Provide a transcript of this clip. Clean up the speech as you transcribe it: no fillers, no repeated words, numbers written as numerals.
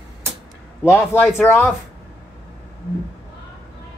Loft lights are off.